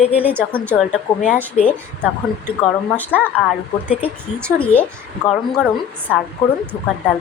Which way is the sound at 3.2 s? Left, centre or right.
Centre.